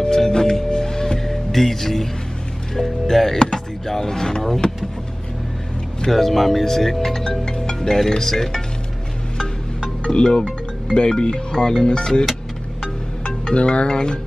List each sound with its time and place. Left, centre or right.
0.0 s music: left
1.3 s music: centre
4.6 s vehicle: left
6.1 s speech: centre
7.4 s speech: left
10.0 s music: left
11.0 s speech: left
12.8 s music: left
13.6 s speech: left
13.8 s speech: left